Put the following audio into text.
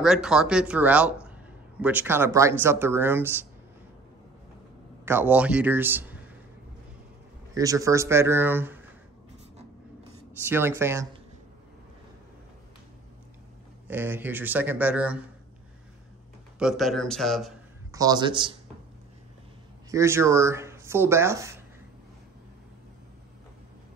Red carpet throughout, which kind of brightens up the rooms. Got wall heaters. Here's your first bedroom, ceiling fan. And here's your second bedroom. Both bedrooms have closets. Here's your full bath.